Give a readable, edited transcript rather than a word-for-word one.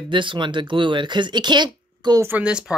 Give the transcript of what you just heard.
This one to glue it, because it can't go from this part.